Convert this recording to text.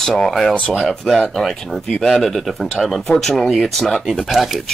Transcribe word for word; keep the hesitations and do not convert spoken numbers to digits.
So I also have that, and I can review that at a different time. Unfortunately, it's not in the package.